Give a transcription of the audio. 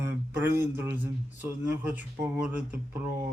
Привіт, друзі! Сьогодні я хочу поговорити про